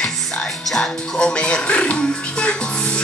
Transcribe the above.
Sai già come rimpiazzo.